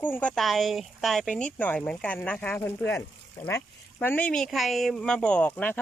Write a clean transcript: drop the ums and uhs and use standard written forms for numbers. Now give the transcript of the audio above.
กุ้งก็ตายตายไปนิดหน่อยเหมือนกันนะคะ เพื่อนๆเห็นไหมมันไม่มีใครมาบอกนะคะ